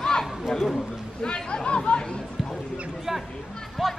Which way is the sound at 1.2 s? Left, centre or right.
Left.